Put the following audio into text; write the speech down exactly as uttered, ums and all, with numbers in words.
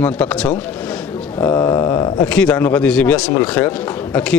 منطقتهم. أكيد انه غادي يجيب ياسم الخير أكيد.